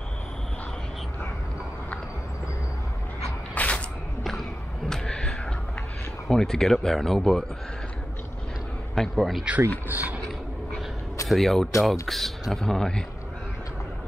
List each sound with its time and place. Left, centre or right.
3.5 s a sound: left
4.2 s a sound: centre
6.2 s speech: centre
8.9 s speech: centre
9.8 s speech: right
11.2 s speech: centre